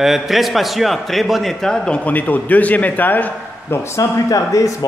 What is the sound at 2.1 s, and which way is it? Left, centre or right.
A man's voice, left.